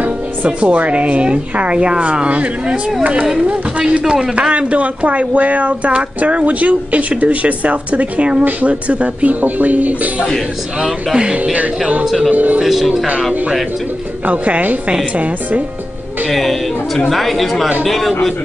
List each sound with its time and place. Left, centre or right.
0.5 s speech: right
4.1 s speech: right
12.3 s speech: right
12.6 s speech: centre
14.2 s speech: right
16.3 s speech: centre